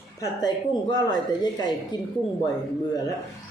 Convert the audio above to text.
ผัดใส่กุ้งก็อร่อยแต่ยายไก่กินกุ้งบ่อยเบื่อแล้ว